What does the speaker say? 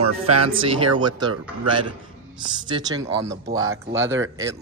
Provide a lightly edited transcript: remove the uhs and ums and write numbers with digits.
More fancy here with the red stitching on the black leather. It